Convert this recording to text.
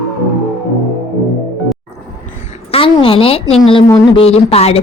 അങ്ങനെ ഞങ്ങൾ മൂന്ന് പേരും.